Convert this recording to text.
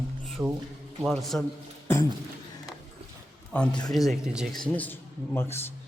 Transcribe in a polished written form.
Su varsa antifriz ekleyeceksiniz. Max.